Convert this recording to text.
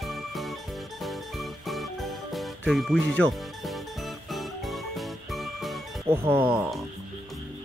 저기 보이시죠? 오호.